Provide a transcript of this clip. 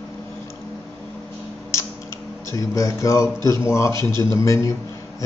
Take it back out. There's more options in the menu.